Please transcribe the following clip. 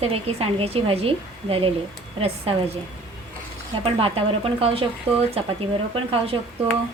मस्तपैकी सांडग्याची भाजी झालेली आहे, रस्सा भाजी. हे आपण भाताबरोबर पण खाऊ शकतो, चपातीबरोबर पण खाऊ शकतो.